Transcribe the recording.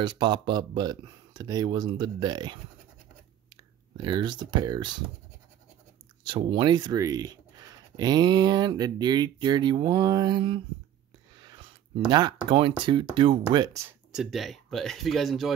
Pop up, but today wasn't the day. There's the pairs. 23. And a dirty, dirty one. Not going to do it today. But if you guys enjoyed,